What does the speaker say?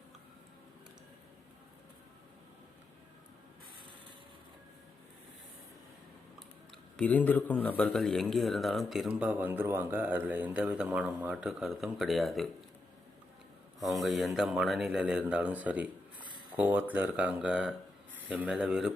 பிரிந்திருக்கும் நபர்கள் எங்கே இருந்தாலும் திரும்ப வந்துடுவாங்க. அதில் எந்த விதமான மாற்று கருத்தும் கிடையாது. அவங்க எந்த மனநிலையில் இருந்தாலும் சரி, கோவத்தில் இருக்காங்க, என் மேலே வெறுப்பு.